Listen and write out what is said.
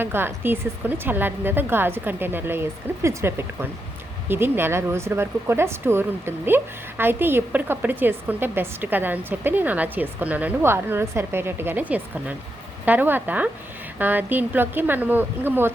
తీసేసుకుని చల్లారిన తర్వాత గాజు కంటైనర్లో వేసుకుని ఫ్రిడ్జ్లో పెట్టుకోండి. ఇది నెల రోజుల వరకు కూడా స్టోర్ ఉంటుంది. అయితే ఎప్పటికప్పుడు చేసుకుంటే బెస్ట్ కదా అని చెప్పి నేను అలా చేసుకున్నానండి. వారం రోజులకు సరిపోయేటట్టుగానే చేసుకున్నాను. తర్వాత దీంట్లోకి మనము ఇంకా మూత.